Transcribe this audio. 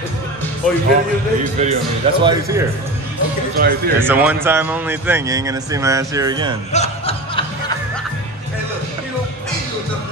Oh, you videoing me? He's videoing me. That's why he's here. Okay. That's why he's here. It's a one-time only thing. You ain't gonna see my ass here again. Hey, look, he don't pay you enough.